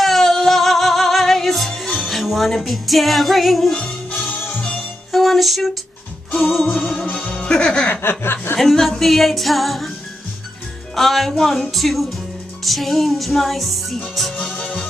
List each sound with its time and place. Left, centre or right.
0.0 s music: centre
2.1 s music: centre
3.7 s music: left
5.1 s music: centre
7.2 s music: centre
7.9 s speech: left
8.5 s music: centre
11.0 s music: centre
14.3 s music: centre